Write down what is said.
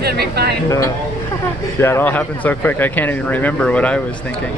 It'll be fine. Yeah, it all happened so quick, I can't even remember what I was thinking.